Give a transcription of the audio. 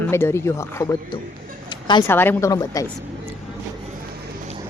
મેં દરિયો આખો બધો. કાલ સવારે હું તમને બતાવીશ.